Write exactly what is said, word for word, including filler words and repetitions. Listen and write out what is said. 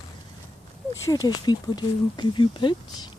I'm sure there's people there who give you pets.